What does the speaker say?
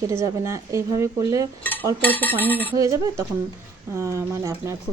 কেটে যাবে না। এইভাবে করলে অল্প অল্প পানি হয়ে যাবে, তখন মানে আপনার খুব।